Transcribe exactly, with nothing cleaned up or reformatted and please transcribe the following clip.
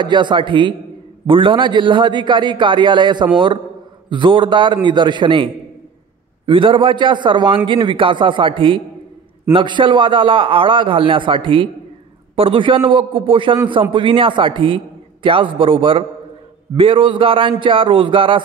राज्यासाठी बुलढाणा जिल्हाधिकारी कार्यालयासमोर जोरदार निदर्शने. विदर्भाच्या सर्वांगीण विकासासाठी, नक्षलवादाला आळा घालण्यासाठी, प्रदूषण व कुपोषण संपविण्यासाठी, त्याचबरोबर बेरोजगारांच्या रोजगारा.